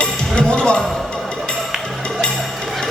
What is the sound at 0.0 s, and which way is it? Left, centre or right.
Music, left.